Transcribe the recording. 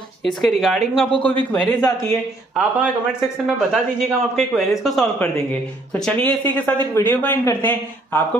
इसके रिगार्डिंग में आपको कोई भी क्वेरीज आती है आप हमें कमेंट सेक्शन में बता दीजिएगा, हम आपके क्वेरीज को सॉल्व कर देंगे। तो चलिए इसी के साथ एक वीडियो को एंड करते हैं। आपको।